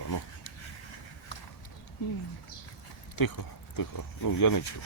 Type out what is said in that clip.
Ну. Тихо, тихо. Ну, я не чув.